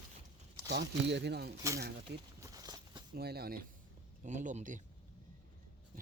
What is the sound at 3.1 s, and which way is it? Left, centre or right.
Speech, right.